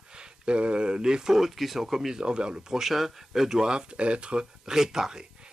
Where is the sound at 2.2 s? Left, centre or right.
Right.